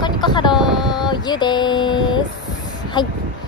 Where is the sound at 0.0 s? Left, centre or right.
Centre.